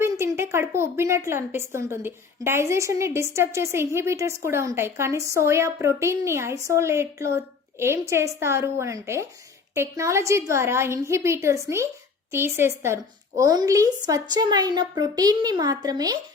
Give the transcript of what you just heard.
తింటే కడుపు ఉబ్బినట్లు అనిపిస్తుంటుంది. డైజెషన్ని డిస్టర్బ్ చేసే ఇన్హిబిటర్స్ కూడా ఉంటాయి. కానీ సోయా ప్రోటీన్ని ఐసోలేట్లో ఏం చేస్తారు అని అంటే టెక్నాలజీ ద్వారా ఇన్హిబిటర్స్ని తీసేస్తారు. ఓన్లీ స్వచ్ఛమైన ప్రోటీన్ని మాత్రమే.